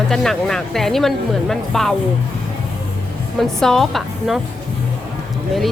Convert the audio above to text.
มันจะหนักๆ แต่อันนี้มันเหมือนมันเบา มัน soft อะเนาะ Very.